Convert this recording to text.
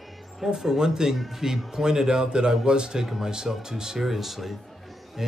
Well, for one thing, he pointed out that I was taking myself too seriously.